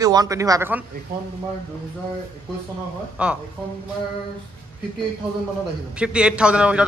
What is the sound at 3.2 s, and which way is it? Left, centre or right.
Speech, centre.